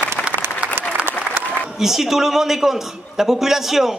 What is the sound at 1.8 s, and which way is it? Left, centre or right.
A man's voice, centre.